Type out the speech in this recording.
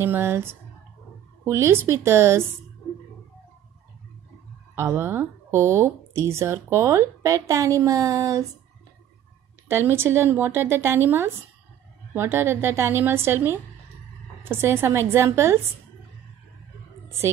Animals who lives with us. Our home, these are called pet animals. Tell me children, what are that animals? What are that animals? Tell me. For say some examples. Say.